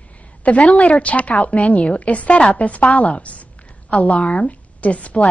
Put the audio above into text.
The ventilator checkout menu is set up as follows: Alarm, Display,